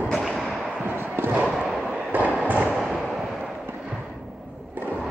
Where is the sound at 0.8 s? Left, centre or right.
Right.